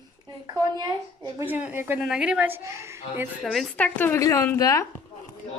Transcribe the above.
Konie, jak będę nagrywać. Więc tak to wygląda.